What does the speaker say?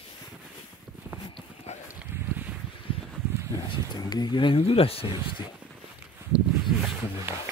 Ja siit on keegi läinud ülesse ilusti. Suuskadega.